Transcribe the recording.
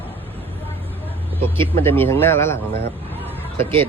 ตัวกิ๊บมันจะมีทั้งหน้าและหลังนะครับ สังเกต